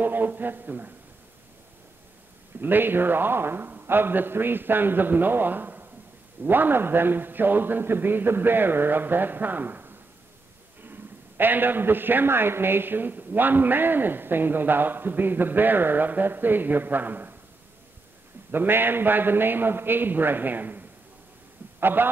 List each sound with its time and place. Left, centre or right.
0.0 s a man's voice: right
2.6 s a man's voice: right
18.5 s a man's voice: right